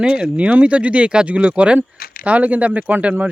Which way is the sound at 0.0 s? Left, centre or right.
Right.